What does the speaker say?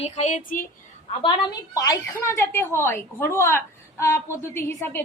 খাইয়েছি। আবার আমি পায়খানা যাতে হয় ঘরোয়া পদ্ধতি হিসাবে।